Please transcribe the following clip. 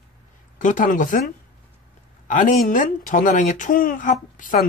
그렇다는 것은 안에 있는 전하량의 총합산.